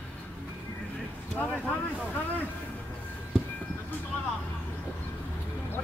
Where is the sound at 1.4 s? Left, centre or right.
Left.